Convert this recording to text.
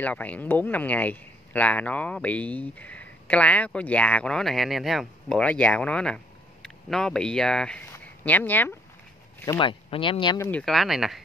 Là khoảng 4-5 ngày là nó bị cái lá có già của nó nè anh em thấy không? Bộ lá già của nó nè, nó bị nhám nhám. Đúng rồi, nó nhám nhám giống như cái lá này nè.